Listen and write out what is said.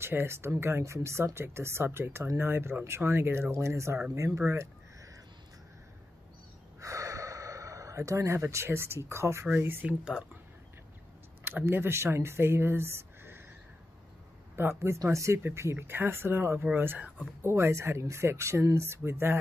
Chest. I'm going from subject to subject, I know, but I'm trying to get it all in as I remember it. I don't have a chesty cough or anything, but I've never shown fevers. But with my suprapubic catheter, I've always had infections with that.